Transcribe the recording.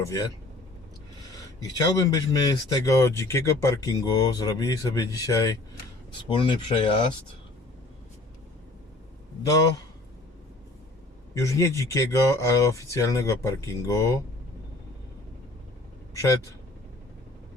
I chciałbym, byśmy z tego dzikiego parkingu zrobili sobie dzisiaj wspólny przejazd do już nie dzikiego, ale oficjalnego parkingu przed.